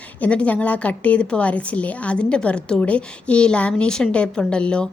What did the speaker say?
എന്നിട്ട് ഞങ്ങൾ ആ കട്ട് ചെയ്തിപ്പോൾ വരച്ചില്ലേ, അതിന്റെ പുറത്തൂടെ ഈ ലാമിനേഷൻ ടേപ്പ് ഉണ്ടല്ലോ.